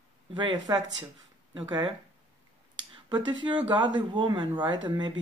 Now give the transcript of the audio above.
very effective, okay? But if you're a godly woman, right, and maybe